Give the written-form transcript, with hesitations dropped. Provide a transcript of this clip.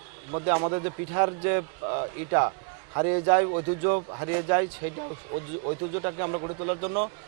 মধ্যে আমাদের যে পিঠার যে ইটা হারিয়ে যায়, ঐতিহ্য হারিয়ে যায়, সেইটা ঐতিহ্যটাকে আমরা গড়ে তোলার জন্য।